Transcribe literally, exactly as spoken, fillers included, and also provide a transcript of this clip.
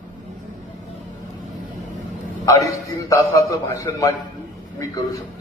अडीच तीन तासाचं भाषण मा- मी करू शकतो.